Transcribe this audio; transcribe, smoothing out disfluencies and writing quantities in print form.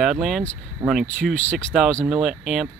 Badlands. I'm running two 6,000 milliamp